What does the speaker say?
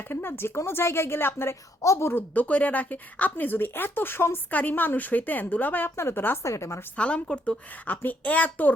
দেখেন না, যে কোনো জায়গায় গেলে আপনারে অবরুদ্ধ করে রাখে। আপনি যদি এত সংস্কারী মানুষ হইতেন দুলাভাই, আপনারা তো রাস্তাঘাটে মানুষ সালাম করতো। আপনি এত